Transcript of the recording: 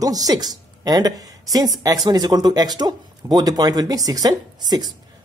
to 6, and since x1 is equal to x2, both the point will be 6 and 6.